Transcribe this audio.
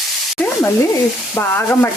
మళ్ళీ బాగా.